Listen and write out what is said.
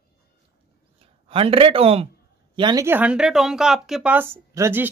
100 ओम, यानी कि 100 ओम का आपके पास